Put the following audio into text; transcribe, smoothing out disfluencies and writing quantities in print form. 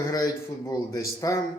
Грають в футбол десь там.